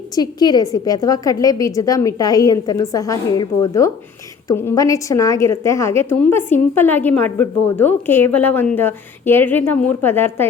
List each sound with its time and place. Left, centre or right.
0.2 s a woman's voice: centre